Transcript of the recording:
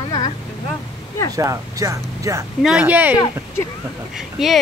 Yeah. Shout, Jack, Jack. No, Jack. You. You.